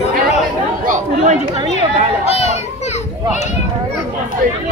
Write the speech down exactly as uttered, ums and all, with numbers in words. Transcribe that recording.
What do you want to do, Ernie or Violet?